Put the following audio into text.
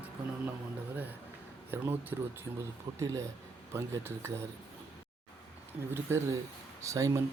2011ஆம் ஆண்டு வரை 229 போட்டியில் பங்கேற்றிருக்கிறார். இவர் பேர் சைமன்.